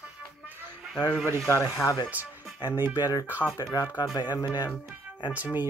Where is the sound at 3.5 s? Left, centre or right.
Left.